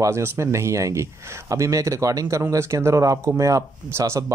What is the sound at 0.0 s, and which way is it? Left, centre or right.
Speech, right.